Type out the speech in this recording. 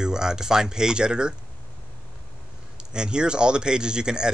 Define page editor. And here's all the pages you can edit.